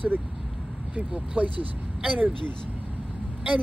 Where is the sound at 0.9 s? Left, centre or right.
Right.